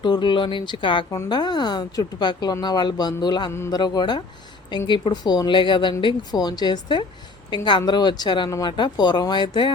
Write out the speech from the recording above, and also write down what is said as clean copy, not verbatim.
ఊర్లో నుంచి కాకుండా చుట్టుపక్కల ఉన్న వాళ్ళ బంధువులు అందరూ కూడా ఇంక ఇప్పుడు ఫోన్లే కదండి, ఇంక ఫోన్ చేస్తే ఇంకా అందరూ వచ్చారనమాట. పూర్వం అయితే.